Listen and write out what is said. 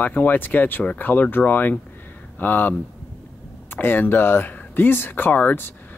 Black and white sketch or a color drawing. And these cards